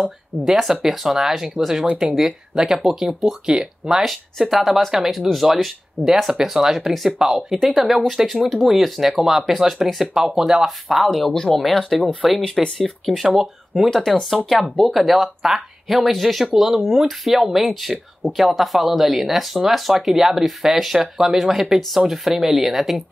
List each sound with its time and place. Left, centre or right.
0.6 s speech: centre
1.8 s speech: right; by 3.3 s centre
3.4 s speech: centre
4.0 s speech: centre
11.5 s speech: centre
13.8 s speech: centre